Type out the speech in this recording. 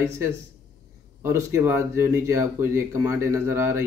और उसके बाद जो नीचे आपको ये कमांडें नज़र आ रही।